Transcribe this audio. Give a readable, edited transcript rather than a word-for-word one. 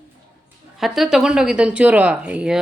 ಹತ್ರ ತೊಗೊಂಡೋಗಿದ್ದೊಂಚೂರು. ಅಯ್ಯೋ.